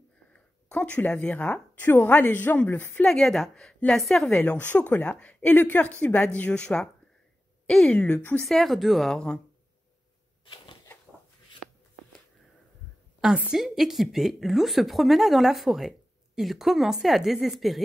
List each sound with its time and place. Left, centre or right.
0.3 s a sound: centre
1.2 s a woman's voice: centre
3.1 s a woman's voice: centre
4.5 s a woman's voice: centre
8.5 s a woman's voice: centre
9.1 s a woman's voice: centre
10.4 s a sound: left
13.6 s a woman's voice: centre